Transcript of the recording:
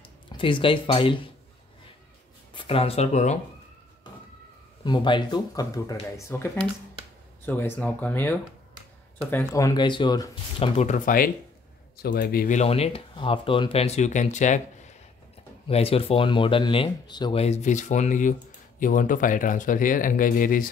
Fix guys file transfer from mobile to computer guys. Okay friends, so guys now come here. So friends, on guys your computer file. So guys we will on it. After on friends, you can check guys your phone model name. So guys which phone you want to file transfer here, and guys where is